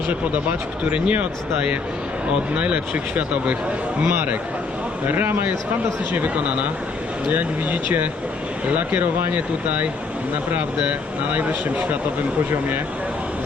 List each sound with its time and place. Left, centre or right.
0.9 s speech: right
2.6 s speech: right
4.1 s speech: right
5.0 s a man's voice: right
6.1 s speech: right
11.3 s speech: right